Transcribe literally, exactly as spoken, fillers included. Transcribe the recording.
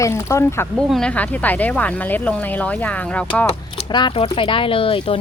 เป็นต้นผักบุ้งนะคะ ที่ต่ายได้หว่านเมล็ดลงในล้อยาง เราก็ราดรดไปได้เลยตัว